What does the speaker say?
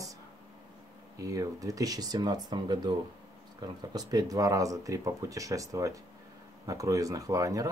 И в 2017 году, скажем так, успеть два раза, три попутешествовать на круизных лайнерах.